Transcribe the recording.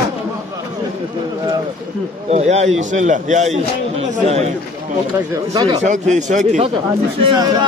Oh, ya yi, bismillah, ya yi. It's okay, it's okay.